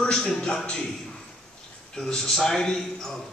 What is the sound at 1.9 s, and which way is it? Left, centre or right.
Speech, centre.